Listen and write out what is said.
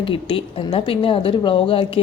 കിട്ടി. എന്നാൽ പിന്നെ അതൊരു വ്ളോഗാക്കി.